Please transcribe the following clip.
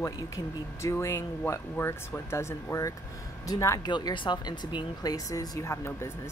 What you can be doing, what works, what doesn't work. Do not guilt yourself into being places you have no business.